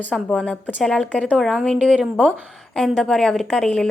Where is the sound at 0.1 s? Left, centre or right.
Centre.